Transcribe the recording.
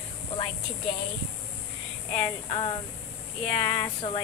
Well, like today. And yeah, so like.